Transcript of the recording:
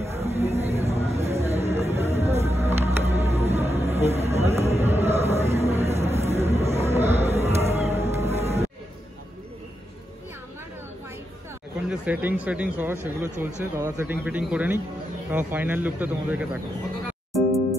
এখন যে সেটিংস ফেটিংস হওয়া সেগুলো চলছে, দাদা সেটিং ফিটিং করে নিই, তারপর ফাইনাল লুকটা তোমাদেরকে দেখাবো।